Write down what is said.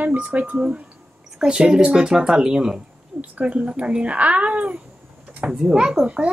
Biscoitinho. Cheio de biscoito natalino. Biscoito natalino. Ah! Viu?